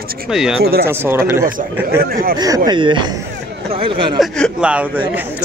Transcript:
اييه أنا تنصوروا حنا. اييه راعي الغنم. الله يعاونك.